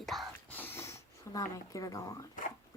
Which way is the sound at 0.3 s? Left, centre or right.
Left.